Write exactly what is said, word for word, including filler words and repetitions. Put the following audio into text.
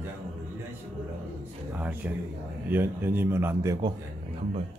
연장으로 일 년씩 올라가고 있어요. 아, 이렇게 연, 연임은 안 되고 한번.